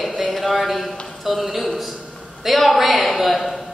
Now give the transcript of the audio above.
They had already told him the news. They all ran, but